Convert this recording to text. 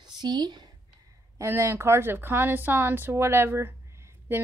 See? And then Cards of Connaissance or whatever. Then